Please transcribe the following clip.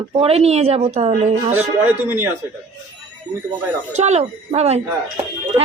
পরে নিয়ে যাব তাহলে। তাহলে পরে তুমি নিয়ে আসো এটা, তুমি তোমাকে রাখো। চলো, বাবাই। হ্যাঁ।